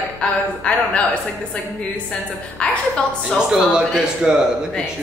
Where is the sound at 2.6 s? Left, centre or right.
Centre.